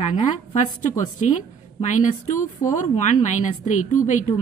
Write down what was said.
First question -2 4 1 -3 2 by 2.